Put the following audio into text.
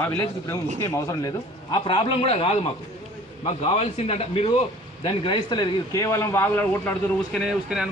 మా విలేజ్కి ఇప్పుడు ఉసుకేం అవసరం లేదు. ఆ ప్రాబ్లం కూడా కాదు మాకు. మాకు కావాల్సిందంటే మీరు దాన్ని గ్రహిస్తలేరు. ఇది కేవలం వాగులో ఓట్లాడుతారు, ఉసుకనే ఉసుకనే.